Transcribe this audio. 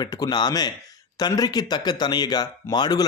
పెట్టుకున్న ఆమె తండ్రికి తక్క తనయగా మాడుగుల.